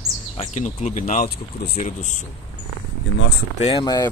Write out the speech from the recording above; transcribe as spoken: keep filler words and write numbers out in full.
Aqui no Clube Náutico Cruzeiro do Sul. E nosso tema é